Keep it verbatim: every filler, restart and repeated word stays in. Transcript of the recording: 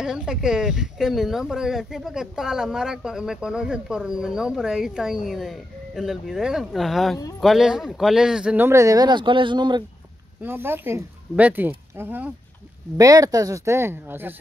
Gente que, que mi nombre es así, porque toda la mara me conocen por mi nombre, ahí está en, en el video. Ajá. ¿Cuál es, cuál es el nombre de veras? ¿Cuál es su nombre? No, Betty. Betty. Ajá. Berta es usted. Así.